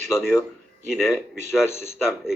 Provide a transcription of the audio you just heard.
Sonuçlanıyor. Yine visüel sistem.